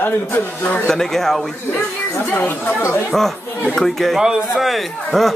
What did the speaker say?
I need a picture, Joe. That nigga Howie. The Clique. Rose.